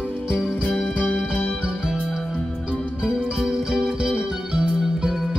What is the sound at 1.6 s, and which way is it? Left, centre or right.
Music, centre.